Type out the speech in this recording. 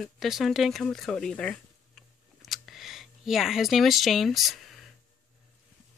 This one didn't come with code either. Yeah, his name is James.